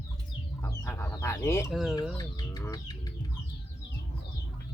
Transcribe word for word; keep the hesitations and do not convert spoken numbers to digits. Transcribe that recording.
ครับทางข่าวสัมภาษณ์นี้ เออ อืม